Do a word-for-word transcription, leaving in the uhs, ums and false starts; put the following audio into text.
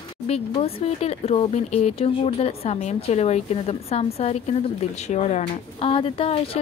Big boss വീട്ടിൽ Robin ഏറ്റവും കൂടുതൽ സമയം ചെലവഴിക്കുന്നതും സംസാരിക്കുന്നതും ദിൽഷയോടാണ്. ആദ്യത്തെ ആഴ്ചയിൽ.